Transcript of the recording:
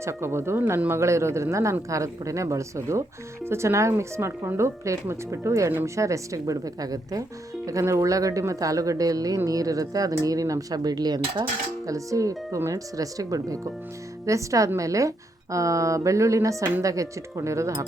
ಹಾಕ್ಕೋಬೋದು. ನನ್ನ ಮಗಳಿರೋದ್ರಿಂದ ನಾನು ಖಾರದ ಪುಡಿನೇ ಬಳಸೋದು. ಸೊ ಚೆನ್ನಾಗಿ ಮಿಕ್ಸ್ ಮಾಡಿಕೊಂಡು ಪ್ಲೇಟ್ ಮುಚ್ಚಿಬಿಟ್ಟು 2 ನಿಮಿಷ ರೆಸ್ಟಿಗೆ ಬಿಡಬೇಕಾಗತ್ತೆ. ಯಾಕಂದರೆ ಉಳ್ಳಾಗಡ್ಡಿ ಮತ್ತು ಆಲೂಗಡ್ಡೆಯಲ್ಲಿ ನೀರಿರುತ್ತೆ, ಅದು ನೀರಿನ ಅಂಶ ಬಿಡಲಿ ಅಂತ ಕಲಸಿ 2 ಮಿನಿಟ್ಸ್ ರೆಸ್ಟಿಗೆ ಬಿಡಬೇಕು. ರೆಸ್ಟ್ ಆದಮೇಲೆ ಬೆಳ್ಳುಳ್ಳಿನ ಸಣ್ಣದಾಗಿ ಹೆಚ್ಚಿಟ್ಕೊಂಡಿರೋದು.